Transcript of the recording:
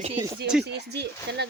CSG o CSG. Talag.